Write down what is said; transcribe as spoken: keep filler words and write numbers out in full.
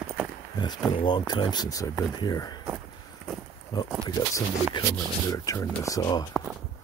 It's been a long time since I've been here. Oh, I got somebody coming. I better turn this off.